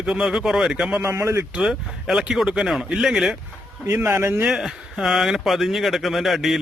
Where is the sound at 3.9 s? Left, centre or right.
Right.